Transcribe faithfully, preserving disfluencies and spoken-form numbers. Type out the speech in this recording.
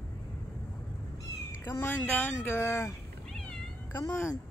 Come on down, girl. Come on.